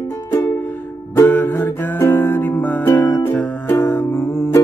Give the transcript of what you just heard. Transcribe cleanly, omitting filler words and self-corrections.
Berharga di matamu.